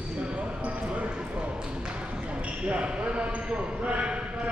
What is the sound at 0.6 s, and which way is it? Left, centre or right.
Basketball bounce, right.